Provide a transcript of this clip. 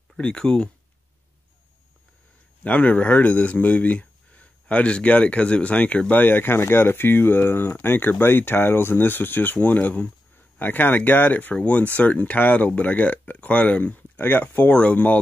Pretty cool. I've never heard of this movie. I just got it because it was Anchor Bay. I kind of got a few Anchor Bay titles, and this was just one of them. I kind of got it for one certain title, but I got four of them all.